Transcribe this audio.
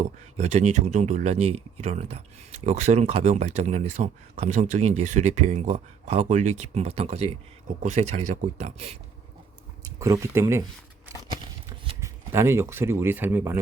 여전히 종종 논란이 일어난다. 역설은 가벼운 말장난에서 감성적인 예술의 표현과 과학 원리의 깊은 바탕까지 곳곳에 자리 잡고 있다. 그렇기 때문에 나는 역설이 우리 삶에 많은